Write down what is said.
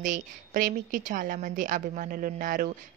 ప్రేమికి చాలామంది అభిమానులున్నారు.